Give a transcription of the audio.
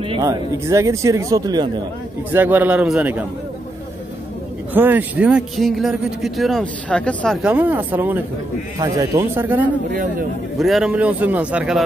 Ha, egizak edi, sherigi sotilgan demak. Egizak baralarimizdan ekan bu. Xo'sh, demak, keyingilarga o'tib ketaveramiz. Aka, sarkami? Assalomu alaykum. Qancha aytyapmiz sarkalarni? 1,5 million so'mdan sarkalar.